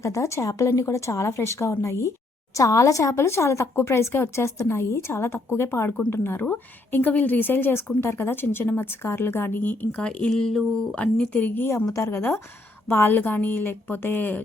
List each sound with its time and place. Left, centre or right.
0.0 s a woman's voice: left
11.9 s a woman's voice: left